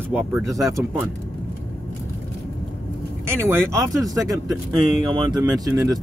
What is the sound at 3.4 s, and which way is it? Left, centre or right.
Speech, centre.